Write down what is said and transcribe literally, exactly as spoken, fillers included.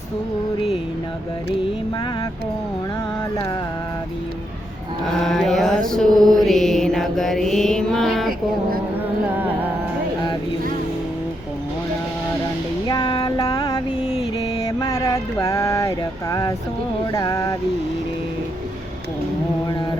સુરી નગરીમાં કોણ લાવ્યું? આય સુરી નગરીમાં કોણ લાવ્યું? કોણ રંડિયા લાવી રે, મારા દ્વારકા સોડાવી રે? કોણ?